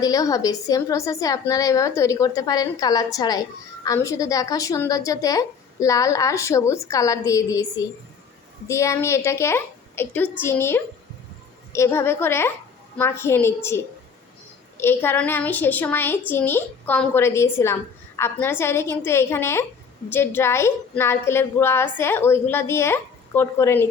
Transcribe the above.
দিলেও হবে। সেম প্রসেসে আপনারা এভাবে তৈরি করতে পারেন কালার ছাড়াই। আমি শুধু দেখার সৌন্দর্যতে লাল আর সবুজ কালার দিয়ে দিয়েছি। দিয়ে আমি এটাকে একটু চিনি এভাবে করে মাখিয়ে নিচ্ছি। এই কারণে আমি সে সময় চিনি কম করে দিয়েছিলাম। আপনারা চাইলে কিন্তু এখানে যে ড্রাই নারকেলের গুঁড়া আছে ওইগুলো দিয়ে কোট করে নিতে।